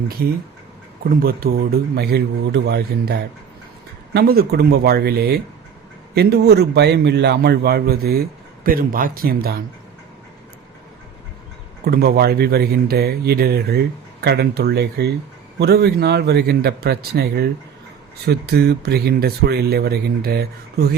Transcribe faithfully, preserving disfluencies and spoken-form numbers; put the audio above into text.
குடும்பத்தோடு மகிழ்வோடு வாழ்கின்றார். நமது குடும்ப வாழ்விலே எந்த ஒரு பயம் இல்லாமல் வாழ்வது பெரும் பாக்கியம்தான். குடும்ப வாழ்வில் வருகின்ற இடர்கள், கடன் தொல்லைகள், உறவினால் வருகின்ற பிரச்சனைகள், சொத்து பிரிகின்ற சூழலில் வருகின்ற.